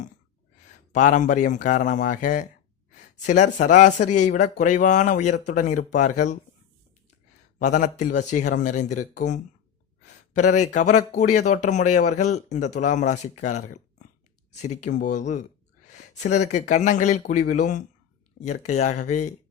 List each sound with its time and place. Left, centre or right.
0.9 s a man's voice: left
7.6 s speech: left